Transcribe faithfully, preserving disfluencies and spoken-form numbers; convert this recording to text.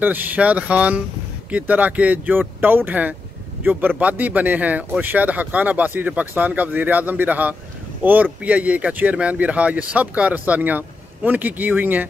शाहिद खान की तरह के जो टाउट हैं, जो बर्बादी बने हैं, और शाहिद ख़ाकान अब्बासी जो पाकिस्तान का वज़ीर आज़म भी रहा और P I A का चेयरमैन भी रहा, ये सब कारस्तानियाँ उनकी की हुई हैं।